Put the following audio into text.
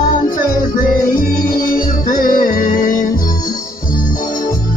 Antes de irte.